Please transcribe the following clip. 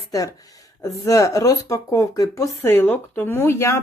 З розпаковки посилок, тому я